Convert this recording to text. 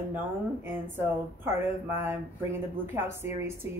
Unknown. And so part of my Bringing the Blue Couch series to you